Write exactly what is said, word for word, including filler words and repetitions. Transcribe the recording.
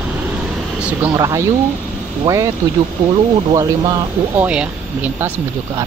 Sugeng Rahayu W tujuh puluh dua lima U O ya, melintas menuju ke arah.